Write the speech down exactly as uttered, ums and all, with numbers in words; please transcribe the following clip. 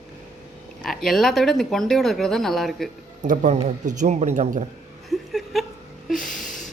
எல்லாத்த விட இந்த கொண்டையோட இருக்கிறது தான் நல்லா இருக்கு. இந்த பாருங்க, இப்போ ஜூம் பண்ணி காமிக்கிறேன்.